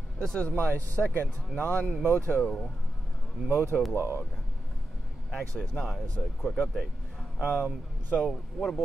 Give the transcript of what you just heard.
This is my second non-moto motovlog. Actually, it's not. It's a quick update. So what a